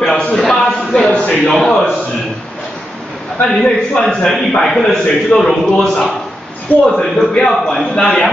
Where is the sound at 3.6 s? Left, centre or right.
Centre.